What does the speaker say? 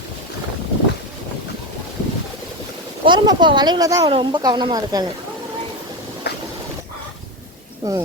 போகிறோமா போ, வளைவில் தான் ரொம்ப கவனமாக இருக்கணும். ம்.